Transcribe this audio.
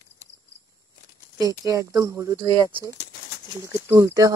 পেকে একদম হলুদ হয়ে আছে, এগুলোকে তুলতে হবে।